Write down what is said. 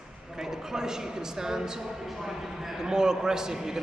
Okay, the closer you can stand, the more aggressive you're going